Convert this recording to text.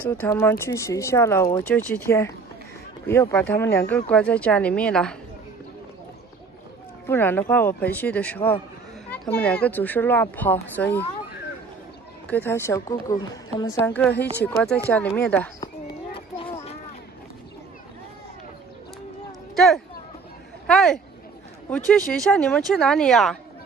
送他们去学校了，我就今天不要把他们两个关在家里面了，不然的话我培训的时候，他们两个总是乱跑，所以跟他小姑姑他们三个一起关在家里面的。对，嗨，我去学校，你们去哪里呀？